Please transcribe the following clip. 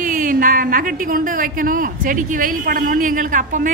நகட்டி கொண்டு வைக்கணும், செடிக்கு வெயில் படணும்னு எங்களுக்கு அப்பவுமே.